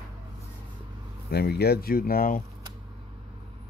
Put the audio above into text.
Let me get you now.